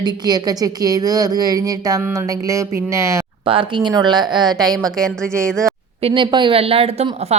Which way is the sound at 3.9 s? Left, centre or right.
Right.